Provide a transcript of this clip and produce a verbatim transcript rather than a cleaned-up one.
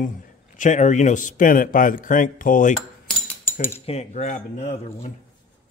Or, you know, spin it by the crank pulley because you can't grab another one.